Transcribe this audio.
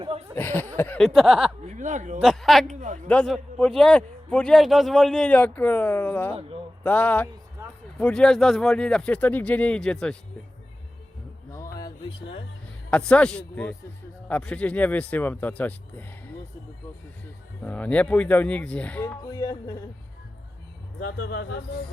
Tak, Już mi nagrał. Tak, pójdziesz do zwolnienia, kurwa. Tak, pójdziesz do zwolnienia, przecież to nigdzie nie idzie coś ty. No, a jak wyślesz? A coś ty. Głosy wszystko. A przecież nie wysyłam to, coś ty. Głosy by poszły wszystko. No, nie pójdą nigdzie. Dziękujemy za towarzystwo.